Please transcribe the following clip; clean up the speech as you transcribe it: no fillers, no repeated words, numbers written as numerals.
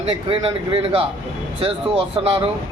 అన్ని clean and గ్రీన్గా చేస్తూ వస్తున్నారు.